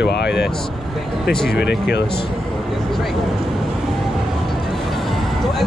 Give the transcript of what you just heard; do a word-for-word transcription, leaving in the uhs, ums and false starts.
High this. This is ridiculous.